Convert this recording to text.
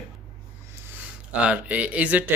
আর এই যে।